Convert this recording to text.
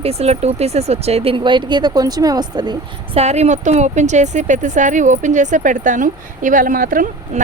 పీసులో 2 pieces వచ్చాయి. దీనికి white గీత కొంచెమే వస్తుంది. శారీ మొత్తం ఓపెన్ చేసి ప్రతి శారీ ఓపెన్ చేసే పెడతాను. ఇవాళ మాత్రం.